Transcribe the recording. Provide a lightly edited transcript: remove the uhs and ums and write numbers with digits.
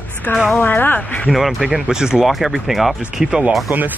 It's got to all add up. You know what I'm thinking? Let's just lock everything up. Just keep the lock on this